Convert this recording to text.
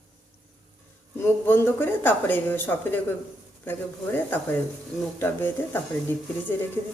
মুখ বন্ধ করে তারপরে এইভাবে সফের ব্যাগে ভরে তারপরে মুখটা বেঁধে তারপরে ডিপ ফ্রিজে রেখে দিই।